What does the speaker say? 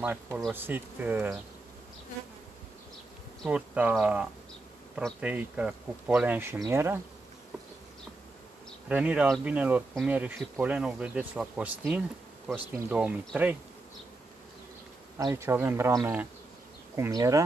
Mai folosit turta proteică cu polen și miere. Hrănirea albinelor cu miere și polen o vedeți la Costin, Costin 2003. Aici avem rame cu miere.